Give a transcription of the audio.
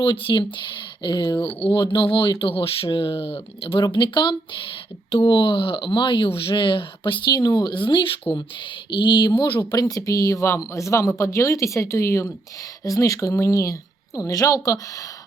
Році у одного і того ж виробника, то маю вже постійну знижку і можу, в принципі, з вами поділитися тією знижкою, мені, ну, не жалко.